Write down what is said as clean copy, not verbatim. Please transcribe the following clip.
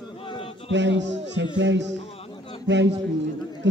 Prize, surprise, prize pu.